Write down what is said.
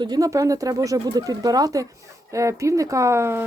Тоді, напевне, треба вже буде підбирати півника.